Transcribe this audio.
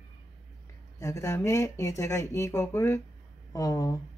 자, 그 다음에 제가 이 곡을